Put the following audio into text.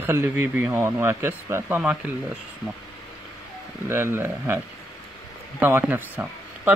خلي VB هون واعكس، بيطلع معك شو اسمه هاي، بيطلع معك نفسها. طيب.